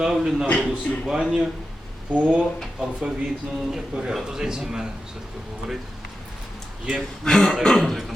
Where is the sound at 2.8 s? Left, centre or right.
Centre.